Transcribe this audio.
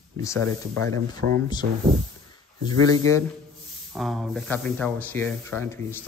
Decided to buy them from. So it's really good. The carpenter was here trying to install.